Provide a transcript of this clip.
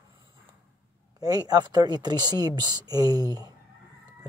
Okay, after it receives a